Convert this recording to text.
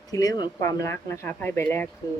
ที่เรื่องของความรักนะคะไพ่ใบแรกคือ